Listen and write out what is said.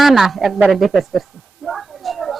না, একবারে ডিফেন্স করছি।